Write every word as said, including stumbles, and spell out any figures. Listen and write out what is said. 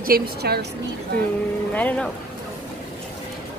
James Charles ni. Mm, I don't know.